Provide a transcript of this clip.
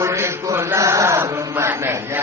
குலாவும் மனைய.